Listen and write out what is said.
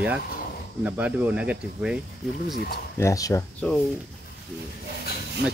React in a bad way or negative way, you lose it. Yeah, sure. So.